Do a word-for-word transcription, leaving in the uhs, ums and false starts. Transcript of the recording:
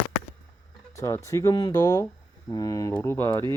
자, 지금도 음, 노루발이.